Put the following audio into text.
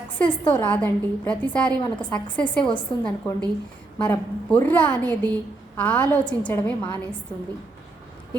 సక్సెస్తో రాదండి. ప్రతిసారి మనకు సక్సెస్సే వస్తుందనుకోండి, మన బుర్ర అనేది ఆలోచించడమే మానేస్తుంది.